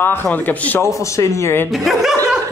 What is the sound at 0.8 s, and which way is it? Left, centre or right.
Speech, left.